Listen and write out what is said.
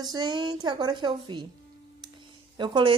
Gente, agora que eu vi. Eu colei.